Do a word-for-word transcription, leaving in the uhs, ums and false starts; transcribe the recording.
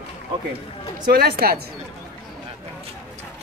Okay, so let's start.